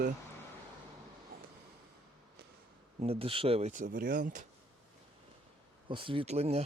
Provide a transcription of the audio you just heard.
Не дешевий це варіант освітлення.